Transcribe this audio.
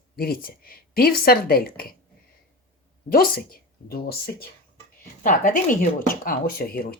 Дивіться, пів сардельки. Досить? Досить. Так, а де мій гірочок? А, ось огірочок.